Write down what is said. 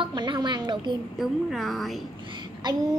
Mình nó không ăn đồ kia. Đúng rồi.